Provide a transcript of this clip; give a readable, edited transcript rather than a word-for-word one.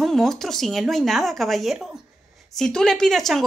Un monstruo, sin él no hay nada, caballero. Si tú le pides a Chango.